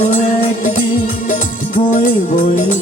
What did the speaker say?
একদিন বয়ে বয়ে।